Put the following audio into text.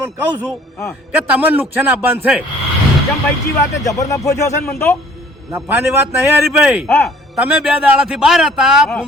કહું છું કે તમને નુકસાન આપવાનું છે. કેમ ભાઈ, જી વાતે જબર નફો થયો છે ને મન તો. નફાની વાત નહીં હરીભાઈ. હા. તમે 2 દાડાથી બહાર હતા.